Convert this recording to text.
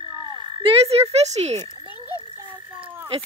There's your fishy. I think it's going to fall off. It's